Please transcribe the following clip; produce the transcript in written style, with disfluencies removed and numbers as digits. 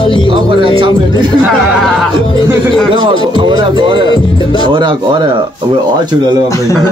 အဝဲဒၣ်ဆါမဲာ်ဒံး အဝဲဒၣ်ကအီၣ်ဒီး အဝဲဒၣ်ကအီၣ်ဒီး အဝဲအီၣ်ဆိဒီးလၢမ့ၢ်